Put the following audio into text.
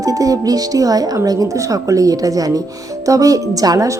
যে বৃষ্টি হয় আমরা কিন্তু সকলেই এটা জানি, তবে জানা।